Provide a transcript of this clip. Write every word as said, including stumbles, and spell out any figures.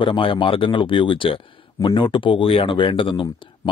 പരമായ മാർഗങ്ങൾ ഉപയോഗിച്ച് മുന്നോട്ടു പോകുകയാണ് വേണ്ടതെന്നും.